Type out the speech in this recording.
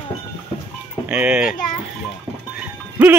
Iya.